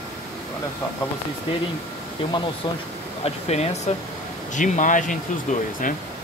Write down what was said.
Olha só, para vocês terem uma noção de a diferença de imagem entre os dois, né?